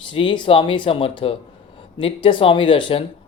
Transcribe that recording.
Shri Swami Samarth. Nitya Swami Darshan.